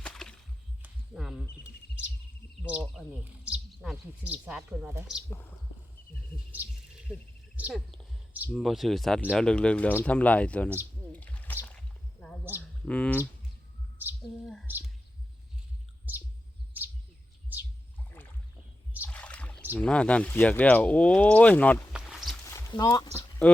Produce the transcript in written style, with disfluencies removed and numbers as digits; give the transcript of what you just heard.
น้ำบ่อันนี้ น้ำที่ซื่อสัตย์เพิ่นว่าเด้ มันบ่ซื่อสัตย์แล้ว เลิกๆ แล้วมันทำลายตัวนั้น หลายอย่าง เออ มันมาด้านเปียกแล้ว โอ้ย น็อต เนาะ